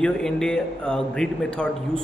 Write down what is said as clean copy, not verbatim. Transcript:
এন্ডে grid method use.